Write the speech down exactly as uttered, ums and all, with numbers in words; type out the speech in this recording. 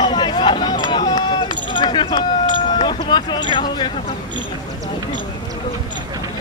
बस हो गया, हो गया।